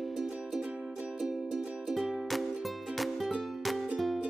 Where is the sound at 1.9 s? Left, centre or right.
Centre.